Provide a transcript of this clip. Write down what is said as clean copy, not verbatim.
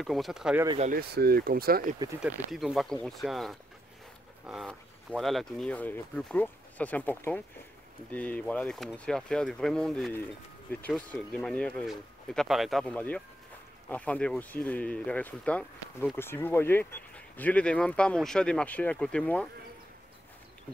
Commencer à travailler avec la laisse comme ça et petit à petit on va commencer à voilà, la tenir plus court. Ça c'est important de, voilà, de commencer à faire vraiment des choses de manière étape par étape, on va dire, afin de réussir les résultats. Donc si vous voyez, je ne demande pas à mon chat de marcher à côté de moi.